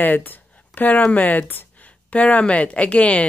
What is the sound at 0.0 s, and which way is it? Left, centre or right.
Speech, left.